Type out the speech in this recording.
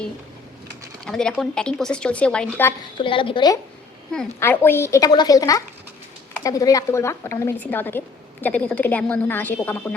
আমাদের এখন packing process চলছে, ওয়ারেন্টি কার্ড চলে গেল ভেতরে। আর ওই এটা বলবা ফেলতে না, এটা ভেতরে রাখতে বলবা, ওটার মধ্যে মেডিসিন দেওয়া থাকে যাতে ভেতর থেকে ড্যাম গন্ধ না আসে, পোকামাকড় না।